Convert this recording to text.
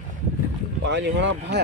पानी होना भाई।